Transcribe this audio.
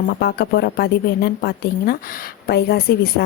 நம்ம பார்க்க போகிற பதிவு என்னன்னு பார்த்தீங்கன்னா, வைகாசி.